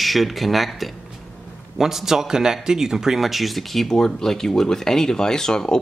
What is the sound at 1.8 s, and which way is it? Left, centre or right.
Speech, centre.